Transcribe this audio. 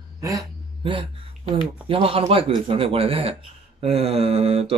ね、これ、ヤマハのバイクですよね、これね。